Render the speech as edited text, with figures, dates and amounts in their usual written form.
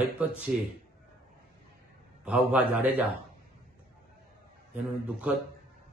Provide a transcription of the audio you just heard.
મહિપતસિંહ ભાવુભા જાડેજા, એનું દુઃખદ.